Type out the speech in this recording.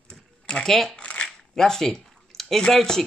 Okay? That's it. It's very cheap.